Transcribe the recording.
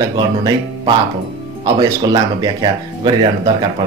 गर्नु नै पाप हो। अब यसको लामो व्याख्या गरिरहनु दरकार पर्दैन।